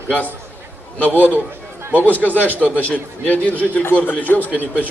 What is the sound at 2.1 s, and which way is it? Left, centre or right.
A man's voice, left.